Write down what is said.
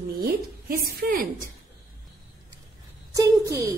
Meet his friend, Chinki.